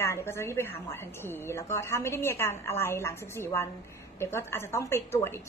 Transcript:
เดี๋ยวก็จะรีบไปหาหมอทันที แล้วก็ถ้าไม่ได้มีอาการอะไรหลัง 14 วัน เดี๋ยวก็อาจจะต้องไปตรวจอีก